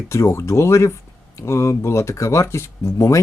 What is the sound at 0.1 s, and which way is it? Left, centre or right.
Speech, left.